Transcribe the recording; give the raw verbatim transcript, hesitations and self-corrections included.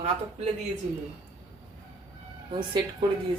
হাতও খুলে দিয়েছিল, সেট করে দিয়েছিল।